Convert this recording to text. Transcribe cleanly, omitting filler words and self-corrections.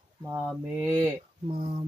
Mami. Mami.